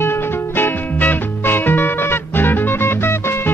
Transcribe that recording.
(no speech)